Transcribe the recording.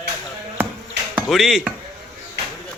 Hoodie.